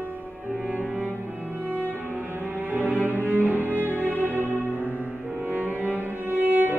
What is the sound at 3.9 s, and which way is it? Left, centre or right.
Music, left.